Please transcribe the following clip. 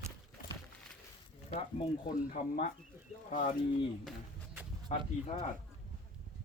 พระมงคลธรรม ธานีนะ อธิธาตุ